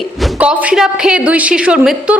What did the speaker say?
Cough syrup খেয়ে দুই শিশুর মৃত্যুর।